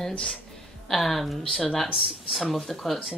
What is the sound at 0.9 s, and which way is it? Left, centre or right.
Speech, centre.